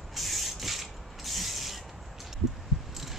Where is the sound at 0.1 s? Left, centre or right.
Centre.